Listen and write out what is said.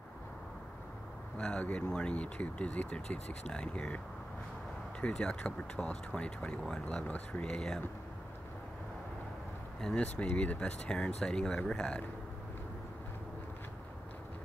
Wow, good morning YouTube, Dizzy1369 here. Tuesday, October 12th, 2021, 11:03 a.m. And this may be the best heron sighting I've ever had.